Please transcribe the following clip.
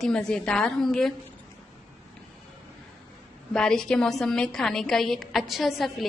ही मज़ेदार होंगे। बारिश के मौसम में खाने का ये एक अच्छा सा।